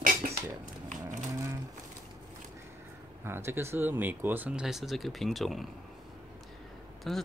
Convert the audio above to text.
一下啊，这个是美国生菜，是这个品种，但是。